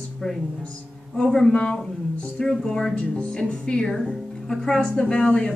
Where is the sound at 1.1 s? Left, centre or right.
Centre.